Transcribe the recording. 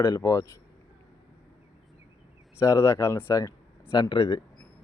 వెళ్ళిపోవచ్చు. Sharada colony centre ఇది.